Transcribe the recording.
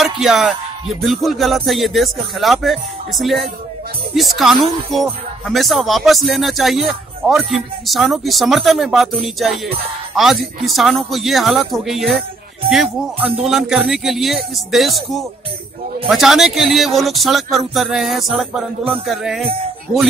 किया है, ये बिल्कुल गलत है, ये देश के खिलाफ है। इसलिए इस कानून को हमेशा वापस लेना चाहिए और किसानों की समर्थन में बात होनी चाहिए। आज किसानों को ये हालत हो गई है कि वो आंदोलन करने के लिए, इस देश को बचाने के लिए वो लोग सड़क पर उतर रहे हैं, सड़क पर आंदोलन कर रहे हैं, गोली।